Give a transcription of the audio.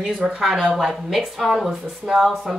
Reviews were kind of like mixed on was the smell. Some